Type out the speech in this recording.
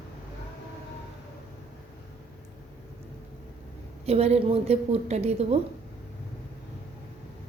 এবার এর মধ্যে পুরটা দিয়ে দেবো।